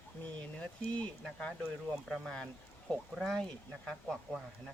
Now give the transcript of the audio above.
มีเนื้อที่นะคะโดยรวมประมาณ 6 ไร่นะคะกว่าๆนะ